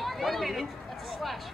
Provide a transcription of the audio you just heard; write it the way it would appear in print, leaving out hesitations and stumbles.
1 minute. That's a slash.